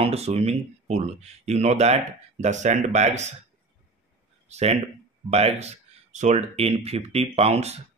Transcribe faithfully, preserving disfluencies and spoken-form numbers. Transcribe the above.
Swimming pool. You know that the sandbags sandbags sold in fifty pounds.